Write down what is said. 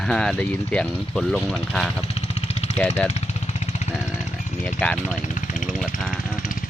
ได้ยินเสียงฝนลงหลังคาครับ แกจะ มีอาการหน่อยเสียงลงหลังคา